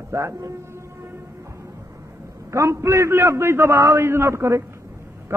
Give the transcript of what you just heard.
Acharyas. Completely Advaita Vada is not correct.